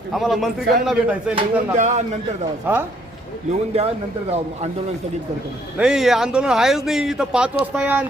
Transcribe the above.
आम्हाला मंत्रीगणना भेटायचंय नेत्यांना. लिहून द्या, नंतर जावा. हा. लिहून द्या, नंतर जावा. आंदोलन स्थगित करतो. नाही, हे आंदोलन आहेच नाही इथं. 5 वाजता या.